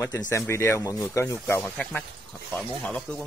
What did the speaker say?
Quá trình xem video mọi người có nhu cầu hoặc thắc mắc hoặc muốn hỏi bất cứ.